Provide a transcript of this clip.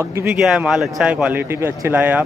भी गया है माल, अच्छा है, क्वालिटी भी अच्छी लाए आप।